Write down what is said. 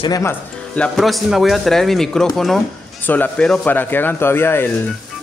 Es más, la próxima voy a traer mi micrófono solapero para que hagan todavía el...